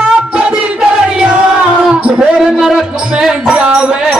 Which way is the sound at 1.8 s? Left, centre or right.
Centre.